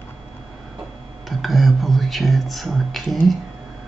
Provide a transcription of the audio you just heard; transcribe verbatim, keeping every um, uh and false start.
Такая получается, окей.